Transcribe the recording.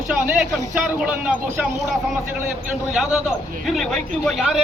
ಬಹುಶಃ ಅನೇಕ ವಿಚಾರಗಳನ್ನ, ಬಹುಶಃ ಮೂಡ ಸಮಸ್ಯೆಗಳನ್ನ ಎತ್ಕೊಂಡ್ರು, ಯಾವ್ದಾದ್ರು ಇರ್ಲಿ, ವೈಯಕ್ತಿಕ ಯಾರೇ.